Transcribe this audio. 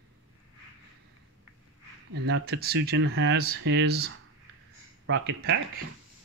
And now Tetsujin has his rocket pack.